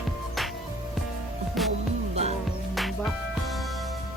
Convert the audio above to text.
Humba. Humba.